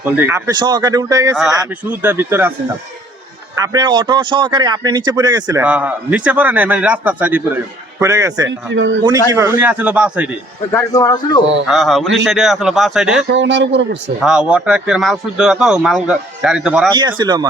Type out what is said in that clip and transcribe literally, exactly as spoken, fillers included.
আপনি সহকারী উল্টে গেছিলেন? হ্যাঁ, আমি সুদা ভিতরে আছিলাম। আপনার অটো সহকারী আপনি নিচে পড়ে গেছিলেন? হ্যাঁ হ্যাঁ, নিচে পড়ে নাই, মানে রাস্তার সাইডে পড়ে গেছে। পড়ে গেছে। উনি কিভাবে? উনি আসছিল বা সাইডে। গাড়ি তোমার আছিল? হ্যাঁ হ্যাঁ, উনি সাইডে আসলো বা সাইডে। ওনার উপরে পড়ছে। হ্যাঁ, ওয়াটার একের মাল শুদ্ধ তো মাল গাড়িতে ভরা। কি আছিল?